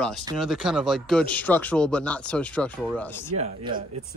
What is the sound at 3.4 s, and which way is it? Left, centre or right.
Speech, centre.